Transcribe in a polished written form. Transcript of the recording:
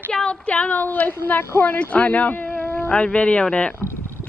Galloped down all the way from that corner to I know. You. I videoed it.